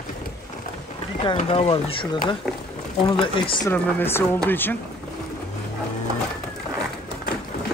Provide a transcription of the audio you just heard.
Bir tane daha vardı şurada. Onu da ekstra memesi olduğu için.